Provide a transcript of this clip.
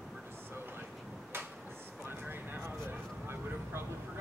We're just so like spun right now that I would have probably forgotten.